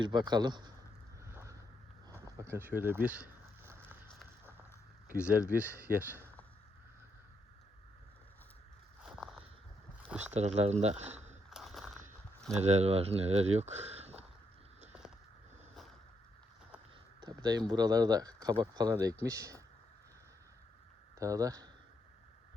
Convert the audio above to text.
Bir bakalım. Bakın şöyle bir güzel bir yer. Üst taraflarında neler var neler yok. Tabi dayım buralarda kabak falan ekmiş. Daha da.